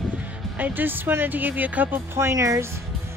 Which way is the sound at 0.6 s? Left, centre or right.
Right.